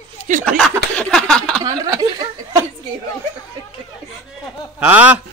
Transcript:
हाँ।